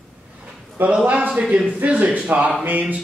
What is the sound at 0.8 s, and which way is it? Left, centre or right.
Speech, right.